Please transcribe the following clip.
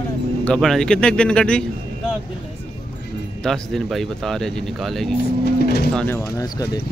गब्बन है जी। कितने दिन कट दी? 10 दिन भाई बता रहे जी निकालेगी। खाने वाना इसका देखिए।